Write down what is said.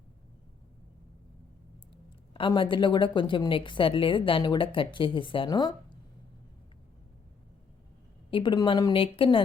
ఆ మధ్యలో కూడా కొంచెం నెక్ సరిలేదు, దాన్ని కూడా కట్ చేసేసాను. ఇప్పుడు మనం నెక్